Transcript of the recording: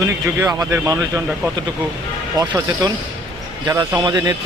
আধুনিক যুগেও আমাদের মানুষজনরা কতটুকু অসচেতন, যারা সমাজের নেতৃত্ব।